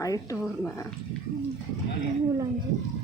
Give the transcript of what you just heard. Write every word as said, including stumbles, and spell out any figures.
ಐಟ್ ಬೂರ್ನ. ಮೂಲೊಂಜಿ.